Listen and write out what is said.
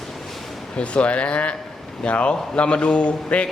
สวยๆนะฮะ เดี๋ยวเรามาดูเลข